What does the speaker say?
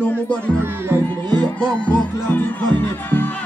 Know my body in real life, you know. Yeah, bumbo clot, you find it.